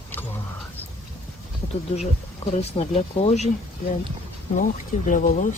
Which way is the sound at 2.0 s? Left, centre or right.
Left.